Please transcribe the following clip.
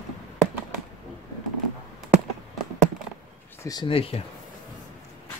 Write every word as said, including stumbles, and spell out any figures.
Στη συνέχεια.